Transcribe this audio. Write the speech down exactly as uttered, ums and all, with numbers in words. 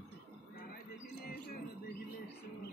তারাই দেখে নিয়ে এসে।